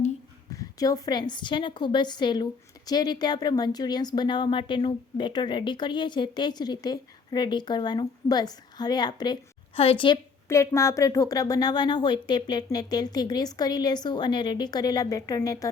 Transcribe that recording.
જો ફ્રેન્ડ્સ, છે ને ખૂબ જ સહેલું. જે રીતે આપણે મંચુરિયન્સ બનાવવા માટેનું બેટર રેડી કરીએ છીએ તે જ રીતે રેડી કરવાનું. બસ, હવે જે પ્લેટમાં આપણે ઢોકળા બનાવવાના હોય તે પ્લેટને તેલથી ગ્રીસ કરી લેશું અને રેડી કરેલા બેટરને.